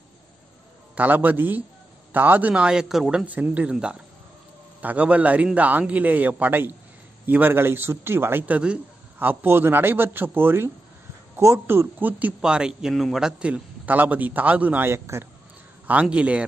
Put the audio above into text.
தளபதி தாது நாயக்கர் உடன் சென்றிருந்தார். தகவல் அறிந்த ஆங்கிலேய படை இவர்களை சுற்றி வளைத்தது. அப்போது நடைபெற்ற போரில் கோட்டூர் கூத்திப்பாறை என்னும் இடத்தில் தளபதி தாது நாயக்கர் ஆங்கிலேயர்.